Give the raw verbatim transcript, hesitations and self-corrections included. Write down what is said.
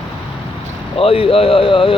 Ay ay ay ay.